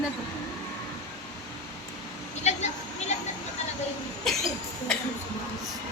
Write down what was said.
Nilagnat mo talaga yung.